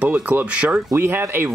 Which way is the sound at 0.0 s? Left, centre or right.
Right.